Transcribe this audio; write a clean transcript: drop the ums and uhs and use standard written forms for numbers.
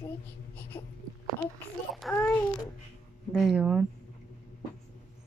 Dayon.